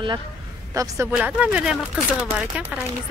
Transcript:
Topsa bo'ladi. Mana bu yerda ham bir qizig'i bor ekan, qarangizlar.